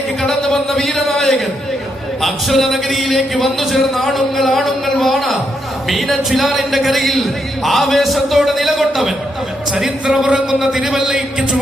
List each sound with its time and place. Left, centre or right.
0.2 s a man's voice: centre
10.1 s speech: right
10.6 s a man's voice: centre